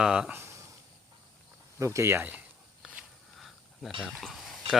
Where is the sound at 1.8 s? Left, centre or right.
Right.